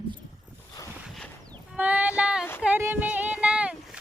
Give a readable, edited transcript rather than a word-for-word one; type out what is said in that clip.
मला करमेना.